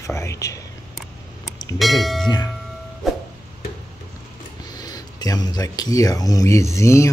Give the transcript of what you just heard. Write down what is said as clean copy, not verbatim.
Fight. Belezinha. Temos aqui, ó, um izinho.